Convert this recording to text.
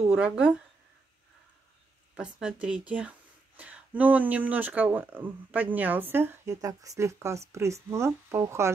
Дорого. Посмотрите. Но он немножко поднялся. Я так слегка спрыснула, поухаживала.